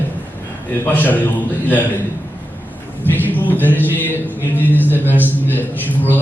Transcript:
Başarı yolunda ilerledi. Peki bu dereceye girdiğinizde Mersin'de işin buralar